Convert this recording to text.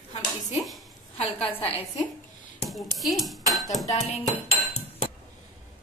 हम इसे हल्का सा ऐसे कूट के तब डालेंगे।